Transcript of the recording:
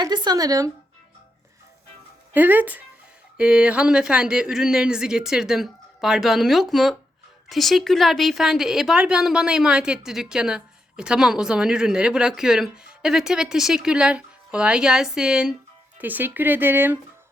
Geldi sanırım. Evet. Hanımefendi, ürünlerinizi getirdim. Barbie Hanım yok mu? Teşekkürler beyefendi. Barbie Hanım bana emanet etti dükkanı. Tamam o zaman ürünleri bırakıyorum. Evet, teşekkürler. Kolay gelsin. Teşekkür ederim.